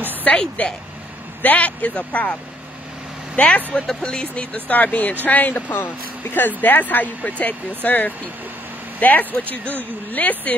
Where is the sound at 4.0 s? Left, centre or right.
Centre.